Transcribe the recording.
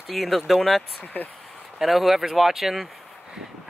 Eating those donuts. I know whoever's watching.